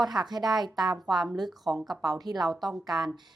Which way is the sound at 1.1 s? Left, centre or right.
Centre.